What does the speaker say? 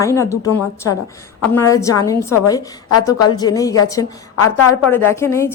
না দুটো মাছ ছাড়া, আপনারা জানেন সবাই, এতকাল জেনেই গেছেন। আর তারপরে দেখেন এই।